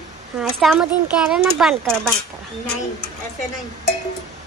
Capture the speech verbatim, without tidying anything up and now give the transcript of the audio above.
हाँ, इस्लामुद्दीन कह रहे हैं ना, बंद करो, बंद करो। नहीं, ऐसे नहीं।